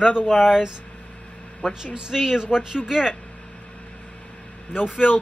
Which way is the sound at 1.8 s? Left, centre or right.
Centre.